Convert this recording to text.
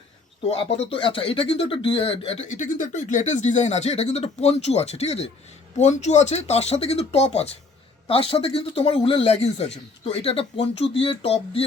তো আপাতত আচ্ছা, এটা কিন্তু একটা লেটেস্ট ডিজাইন আছে। এটা কিন্তু একটা পঞ্চু আছে, ঠিক আছে? পঞ্চু আছে, তার সাথে কিন্তু টপ আছে, তার সাথে কিন্তু তোমার উলের লেগিংস আছে। তো এটা একটা পঞ্চু দিয়ে টপ দিয়ে।